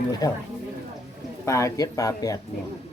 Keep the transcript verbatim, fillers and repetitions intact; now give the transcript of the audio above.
อยู่แล้ว ป่าเจ็ดป่าแปดนี่